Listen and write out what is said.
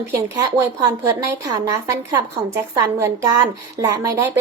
เพียงแค่อวยพรเพิร์ธในฐานะแฟนคลับของแจ็คสันเหมือนกัน และไม่ได้เป็น